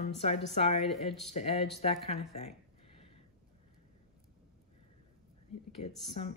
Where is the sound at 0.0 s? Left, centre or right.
Centre.